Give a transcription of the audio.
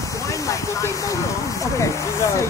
Okay.